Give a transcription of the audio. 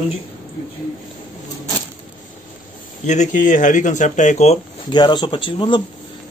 जी ये देखिए, ये हैवी कंसेप्ट है एक और 1125, मतलब।